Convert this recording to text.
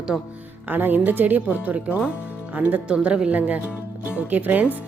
ஆனால் இந்த செடியை பொறுத்த வரைக்கும் அந்த தொந்தரவு இல்லைங்க. Okay friends.